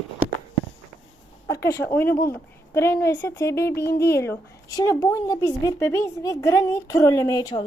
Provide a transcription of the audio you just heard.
Arkadaşlar, oyunu buldum. Granny vs. The Baby in the Yellow. Şimdi bu oyunda biz bir bebeğiz ve Granny'yi trollemeye çalışıyoruz.